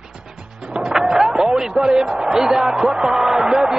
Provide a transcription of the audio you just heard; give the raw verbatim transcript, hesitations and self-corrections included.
Oh, and he's got him. He's out, caught behind. Murphy.